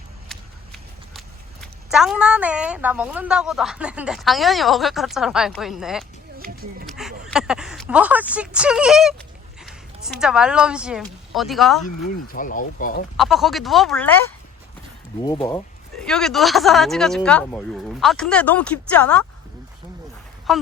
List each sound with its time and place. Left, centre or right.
0.3 s a sound: centre
1.9 s a woman's voice: centre
12.0 s speech: left
13.1 s a woman's voice: centre
15.4 s a woman's voice: centre
20.5 s speech: centre